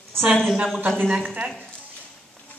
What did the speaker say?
Szeretném bemutatni nektek.